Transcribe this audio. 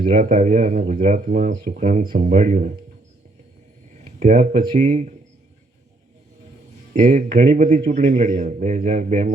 ગુજરાત આવ્યા અને ગુજરાતમાં સુકાન સંભાળ્યું. ત્યાર પછી એ ઘણી બધી ચૂંટણી લડ્યા. 2002માં.